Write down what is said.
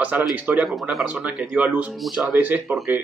Pasar a la historia como una persona que dio a luz muchas veces porque